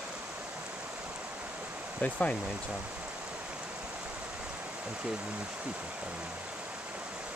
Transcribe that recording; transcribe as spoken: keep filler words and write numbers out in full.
Dar e fain aici. Aici e liniștit, așa. E.